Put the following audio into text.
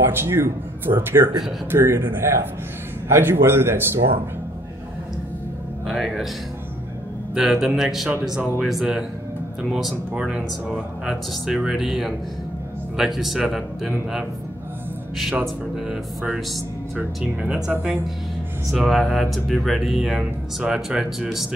Watch you for a period and a half. How'd you weather that storm? The next shot is always the most important, so I had to stay ready, and like you said, I didn't have shots for the first 13 minutes, I think. So I had to be ready, and so I tried to stay.